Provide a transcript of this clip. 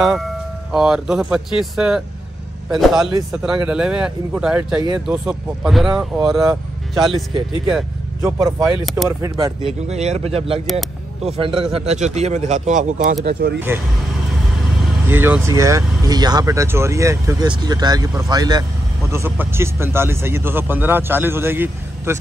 और 225 45 17 के डले हुए हैं, इनको टायर चाहिए 215 और 40 के, ठीक है। जो प्रोफाइल इसके ऊपर फिट बैठती है, क्योंकि एयर पे जब लग जाए तो फेंडर के साथ टच होती है। मैं दिखाता हूँ आपको कहाँ से टच हो रही है। ये जो सी है ये यहाँ पे टच हो रही है, क्योंकि इसकी जो टायर की प्रोफाइल है वो 225 45 है, ये 215 40 हो जाएगी तो।